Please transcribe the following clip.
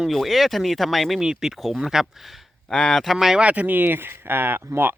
อยู่เอ๊ะชะนีทำไมไม่มีติดขมนะครับ ทำไมว่าชะนี เหมาะ